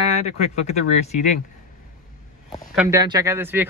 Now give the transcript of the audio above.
And a quick look at the rear seating. Come down, check out this vehicle.